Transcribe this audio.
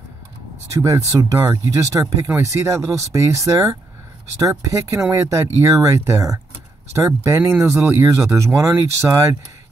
It's too bad it's so dark. You just start picking away. See that little space there? Start picking away at that ear right there. Start bending those little ears out. There's one on each side.